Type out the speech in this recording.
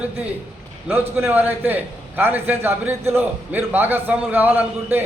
అభివృద్ధి నోచుకునేవారైతే కాన్స్టిట్యున్సీ అభివృద్ధిలో మీరు భాగస్వాములు కావాలనుకుంటే.